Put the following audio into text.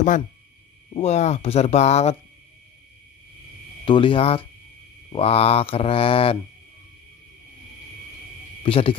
Teman. Wah, besar banget. Tuh lihat. Wah, keren. Bisa.